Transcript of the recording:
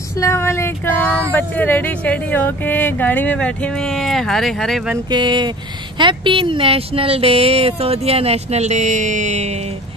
अस्सलाम वालेकुम। बच्चे रेडी शेडी होके गाड़ी में बैठे हुए हैं, हरे हरे बन के। Happy national day, Saudia national day.